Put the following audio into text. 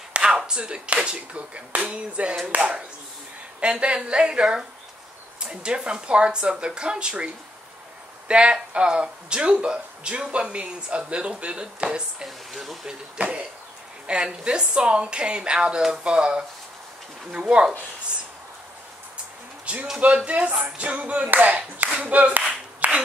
Out to the kitchen cooking beans and rice. And then later, in different parts of the country, that Juba means a little bit of this and a little bit of that. And this song came out of New Orleans. Juba this, Juba that, Juba,